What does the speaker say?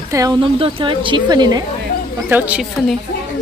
O nome do hotel é Tiffany, né? Hotel Tiffany.